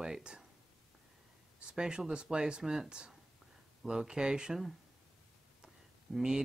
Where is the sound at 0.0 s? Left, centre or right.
Centre.